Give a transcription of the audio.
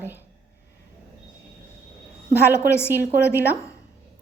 ভালো করে সিল করে দিলাম।